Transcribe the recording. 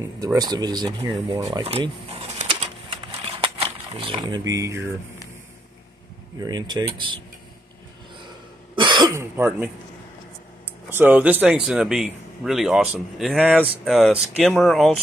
The rest of it is in here, more likely. These are going to be your intakes. Pardon me. So this thing's going to be really awesome. It has a skimmer also.